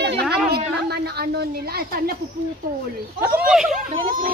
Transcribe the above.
Napakaliit naman na ano nila. Ay, saan napuputol?